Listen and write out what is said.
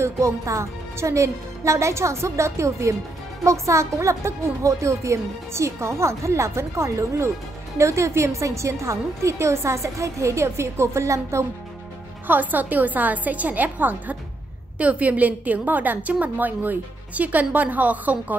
Của ông ta, cho nên lão đã chọn giúp đỡ Tiêu Viêm. Mộc Gia cũng lập tức ủng hộ Tiêu Viêm, chỉ có Hoàng thất là vẫn còn lưỡng lự. Nếu Tiêu Viêm giành chiến thắng thì Tiêu gia sẽ thay thế địa vị của Vân Lam Tông. Họ sợ Tiêu gia sẽ chèn ép Hoàng thất. Tiêu Viêm lên tiếng bảo đảm trước mặt mọi người, chỉ cần bọn họ không có.